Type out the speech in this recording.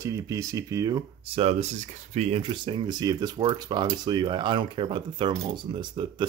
TDP CPU, so this is going to be interesting to see if this works, but obviously I don't care about the thermals in this. The